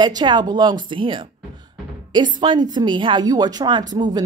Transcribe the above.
That child belongs to him. It's funny to me how you are trying to move in